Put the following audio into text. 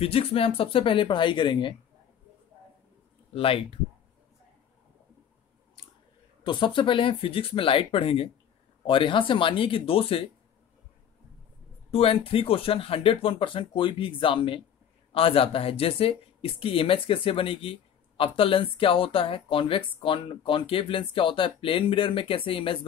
Physics में हम सबसे पहले पढ़ाई करेंगे लाइट। तो सबसे पहले हम फिजिक्स में लाइट पढ़ेंगे और यहां से मानिए कि 2 से 2 and 3 question 101% कोई भी एग्जाम में आ जाता है। जैसे इसकी इमेज कैसे बनेगी, अवतल लेंस क्या होता है, convex concave lens क्या होता है, प्लेन मिरर में कैसे इमेज।